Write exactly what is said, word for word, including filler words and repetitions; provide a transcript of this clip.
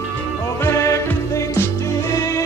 Of everything.